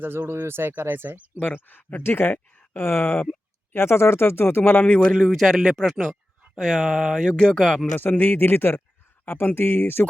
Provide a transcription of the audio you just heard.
जोड व्यवसाय करायचा आहे. बरं, ठीक आहे. याचाच अर्थ तुम्हाला मी वरील विचारलेले प्रश्न योग्य का मला संधी दिली तर आपण ती स्वीकार.